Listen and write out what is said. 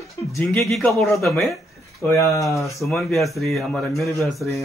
झींगे घी का बोल रहा था मैं, तो यहाँ सुमन भी हंस रही, हमारा मीनू भी हंस रही।